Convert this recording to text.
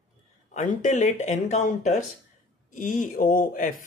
until it encounters EOF.